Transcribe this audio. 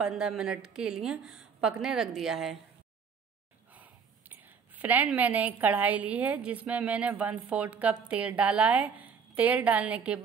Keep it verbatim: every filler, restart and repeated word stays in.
पंद्रह मिनट के लिए पकने रख दिया है। फ्रेंड, मैंने एक कढ़ाई ली है जिसमें मैंने one fourth cup तेल डाला है। तेल डालने के।